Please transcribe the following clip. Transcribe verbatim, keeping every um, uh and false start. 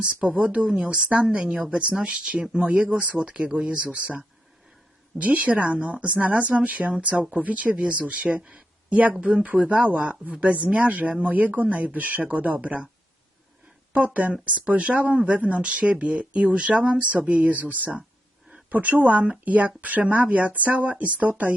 Z powodu nieustannej nieobecności mojego słodkiego Jezusa. Dziś rano znalazłam się całkowicie w Jezusie, jakbym pływała w bezmiarze mojego najwyższego dobra. Potem spojrzałam wewnątrz siebie i ujrzałam sobie Jezusa. Poczułam, jak przemawia cała istota.